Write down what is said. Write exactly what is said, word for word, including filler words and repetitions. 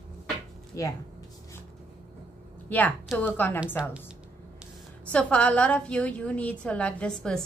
Yeah. Yeah, to work on themselves. So for a lot of you, you need to let this person